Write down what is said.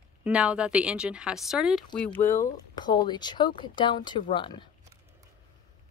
Now that the engine has started, we will pull the choke down to run.